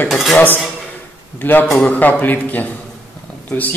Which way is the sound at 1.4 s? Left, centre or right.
Left.